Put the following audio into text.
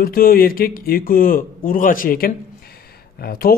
Төртөө эркек, экөө ургачы экен.